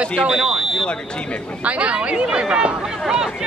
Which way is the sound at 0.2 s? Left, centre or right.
Centre.